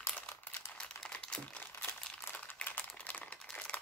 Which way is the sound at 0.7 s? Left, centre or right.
Centre.